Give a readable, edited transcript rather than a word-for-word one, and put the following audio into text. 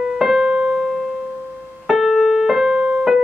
(no speech)